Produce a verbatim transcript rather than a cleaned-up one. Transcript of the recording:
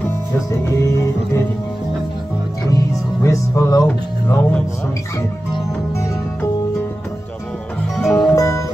Just a itty bitty, please wistful old lonesome city.